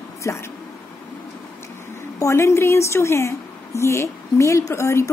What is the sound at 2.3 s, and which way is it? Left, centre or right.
A woman's voice, left.